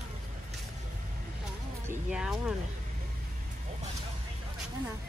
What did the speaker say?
Chị giáo nè.